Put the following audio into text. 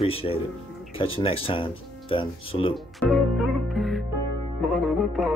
Appreciate it. Catch you next time, family. Salute.